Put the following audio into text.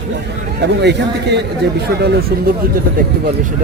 এবং এখান থেকে যে বিষয়টা হলো সৌন্দর্য যেটা দেখতে পারবে সেটা।